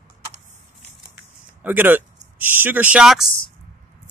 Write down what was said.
And we get a Sugar Shocks.